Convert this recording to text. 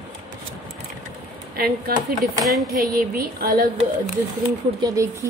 And काफ़ी different है ये भी, अलग जितनी कुर्तियाँ देखी।